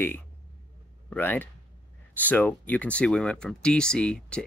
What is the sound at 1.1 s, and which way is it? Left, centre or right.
Speech, centre.